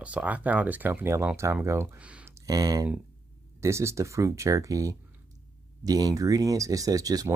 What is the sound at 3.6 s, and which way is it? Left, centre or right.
Speech, right.